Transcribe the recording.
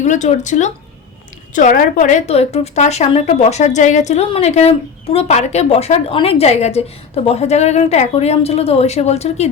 এগুলো চড়ছিল। চড়ার পরে তো একটু তার সামনে একটা বসার জায়গা ছিল, মানে এখানে পুরো পার্কে বসার অনেক জায়গা আছে। তো বসার জায়গার এখানে একটা অ্যাকোরিয়াম ছিল। তো ও এসে বলছিল কি